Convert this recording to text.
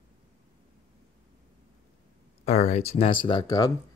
Alright, so nasa.gov.